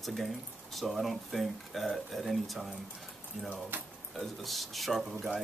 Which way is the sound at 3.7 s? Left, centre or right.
Right.